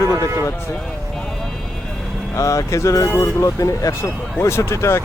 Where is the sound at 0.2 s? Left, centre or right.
Right.